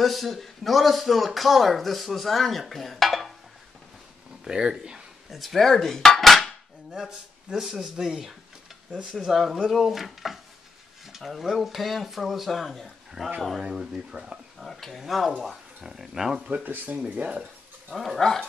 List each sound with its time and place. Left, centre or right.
0.0 s a man's voice: centre
2.7 s dishes: centre
4.5 s speech: centre
5.3 s dishes: centre
7.1 s a man's voice: centre
13.6 s speech: centre
14.6 s a man's voice: centre
15.8 s speech: centre
16.4 s speech: right
16.7 s speech: right
17.3 s a sound: right
17.9 s a man's voice: centre